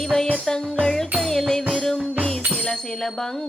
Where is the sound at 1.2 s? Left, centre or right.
Centre.